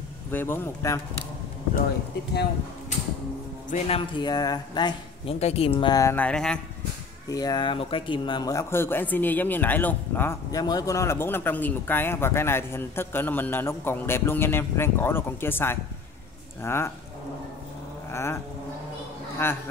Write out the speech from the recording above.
V4 100. Rồi tiếp theo V5 thì đây những cây kìm này đây ha. Thì một cây kìm mở ốc hư của Engineer giống như nãy luôn. Đó, giá mới của nó là 400-500 nghìn một cây á, và cây này thì hình thức của mình nó cũng còn đẹp luôn nha anh em, ren cổ rồi còn chưa xài. Đó. Đó. Ha.